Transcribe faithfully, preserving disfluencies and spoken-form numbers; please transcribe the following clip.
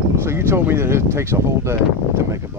So you told me that it takes a whole day to make a